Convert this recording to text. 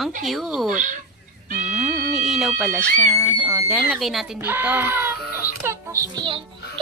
Ang cute. May ilaw pala siya. O, then, lagay natin dito. Spielen.